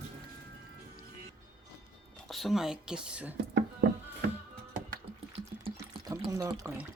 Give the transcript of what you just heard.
복숭아 액기스 듬뿍 넣을 거예요.